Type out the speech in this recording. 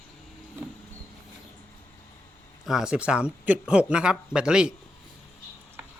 13.6 นะครับ แบตเตอรี่